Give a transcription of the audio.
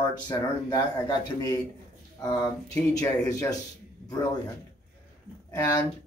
Arts Center, and that I got to meet TJ, who's just brilliant. And